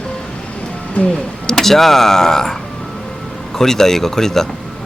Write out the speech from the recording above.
자, 거리다, 이거 거리다.